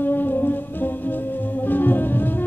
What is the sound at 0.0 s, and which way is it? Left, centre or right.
Music, left.